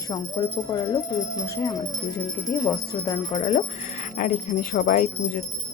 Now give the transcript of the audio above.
সংকল্প করালো পুরোহিত মশাই, আমাদের দুজনকে দিয়ে বস্ত্রদান করালো। আর এখানে সবাই পুজো।